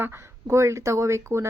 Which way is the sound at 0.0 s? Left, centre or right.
Right.